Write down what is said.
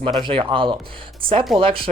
Мережею Allo. Це полегшує.